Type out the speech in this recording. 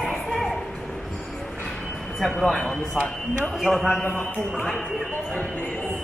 That's how good I am on this side. No. Tell her I'm not full. I did all of this.